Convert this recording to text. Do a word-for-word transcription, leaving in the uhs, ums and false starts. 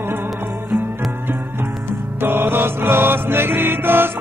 Todos los negritos.